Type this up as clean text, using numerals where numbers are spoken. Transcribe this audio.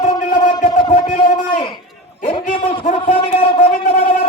జిల్లా వారి జత పోటీలో ఉన్నాయి. ఎంజీ బుల్స్ గురుస్వామి గారు గోవిందవాడ.